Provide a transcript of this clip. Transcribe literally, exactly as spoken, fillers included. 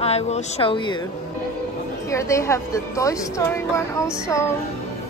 I will show you. Here they have the Toy Story one also.